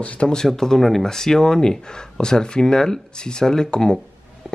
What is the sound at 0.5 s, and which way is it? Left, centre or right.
Speech, centre.